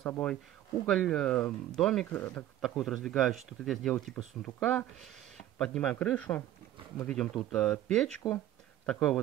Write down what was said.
Собой. Уголь, домик такой вот раздвигающий. Тут я сделал типа сундука. Поднимаем крышу. Мы видим тут печку. Такой вот.